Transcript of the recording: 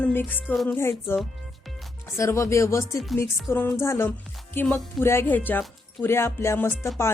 Mix करून घ्यायचं. सर्व व्यवस्थित मिक्स करून झालं की मग पुऱ्या घ्यायच्या. पुऱ्या आपल्या मस्त.